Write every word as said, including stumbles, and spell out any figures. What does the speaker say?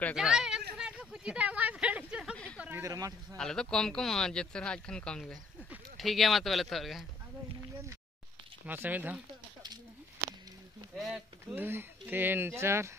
ᱟᱞᱮ ᱫᱚ ᱠᱚᱢ ᱠᱚᱢ ᱡᱮᱛᱮ ᱟᱡ ᱠᱷᱟᱱ ᱠᱚᱢ ᱜᱮ। ठीक गया मा तबे ᱞᱮ ᱜᱮ। मासे मिद धाव दुई तीन चार।